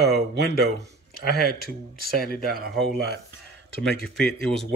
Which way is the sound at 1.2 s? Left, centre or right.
Left.